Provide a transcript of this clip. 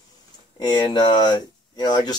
And, you know, I just